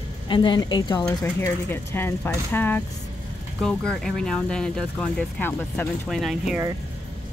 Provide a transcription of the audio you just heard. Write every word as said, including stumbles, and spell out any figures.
And then eight dollars right here to get ten, five packs. Go-Gurt every now and then it does go on discount, but seven twenty-nine here.